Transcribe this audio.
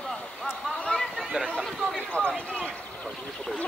Teraz tam.